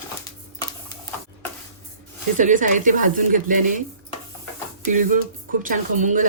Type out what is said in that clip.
हे सगळे साहित्य भाजून घेतल्याने तिळगुळ खूप छान खमंग.